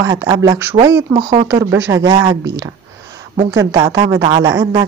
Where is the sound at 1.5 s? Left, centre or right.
Centre.